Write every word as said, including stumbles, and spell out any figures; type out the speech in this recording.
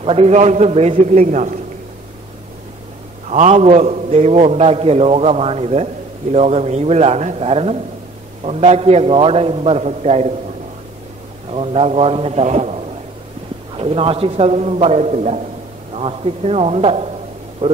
But is also basically gnostic. ആ ദൈവം ഉണ്ടാക്കിയ ലോകമാണിത്. ഈ ലോകം ഈവിളാണ്, കാരണം ഉണ്ടാക്കിയ ഗോഡ് ഇംപെർഫെക്റ്റ് ആയിരുന്നു എന്നുള്ളതാണ്. അതുകൊണ്ട് ആ ഗോഡിനെ തള്ളണമെന്നുള്ളതാണ്. അത് ഗ്നോസ്റ്റിക്സ് അതൊന്നും പറയത്തില്ല. ഗ്നോസ്റ്റിക്സിന് ഉണ്ട്. ഒരു.